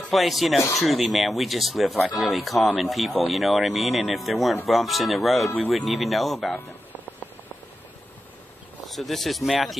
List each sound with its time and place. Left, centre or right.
0.1 s speech: centre
6.5 s a sound: left
8.8 s speech: centre